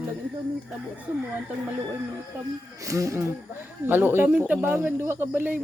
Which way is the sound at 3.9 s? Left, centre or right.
Right.